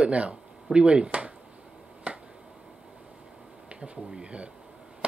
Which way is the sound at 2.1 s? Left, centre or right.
Right.